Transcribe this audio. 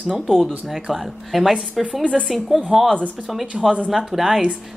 Não todos, né, claro. Mas esses perfumes assim com rosas, principalmente rosas naturais,